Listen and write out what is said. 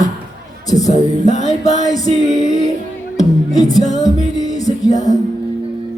จะใส่ลายป้ายสี ให้เธอไม่ดีสักอย่าง